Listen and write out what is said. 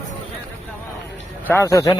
496.